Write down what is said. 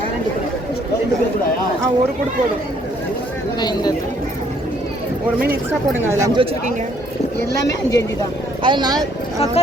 ஒரு கூடு போதும். ஒரு மீன் எக்ஸ்ட்ரா போடுங்க. அதில் அஞ்சு வச்சிருக்கீங்க. எல்லாமே அஞ்சு அஞ்சு தான். அது நான்.